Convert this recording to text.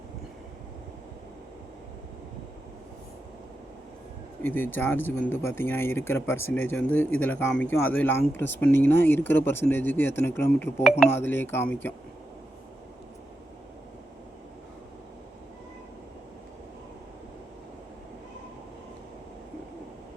இது சார்ஜ் வந்து பார்த்திங்கன்னா இருக்கிற பர்சன்டேஜ் வந்து இதில் காமிக்கும். அதே லாங் ப்ரெஸ் பண்ணிங்கன்னா இருக்கிற பர்சன்டேஜுக்கு எத்தனை கிலோமீட்டர் போகணும் அதிலேயே காமிக்கும்.